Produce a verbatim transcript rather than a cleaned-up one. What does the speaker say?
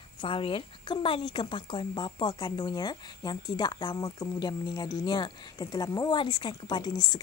Farir kembali ke pangkuan bapa kandungnya yang tidak lama kemudian meninggal dunia dan telah mewariskan kepadanya.